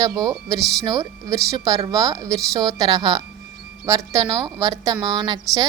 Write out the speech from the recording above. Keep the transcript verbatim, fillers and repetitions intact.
விருஷபோ விஷ்ணுர் விருஷபர்வா விருஷோத்தரஹ. வர்த்தனோ வர்த்தமானக்ஷ.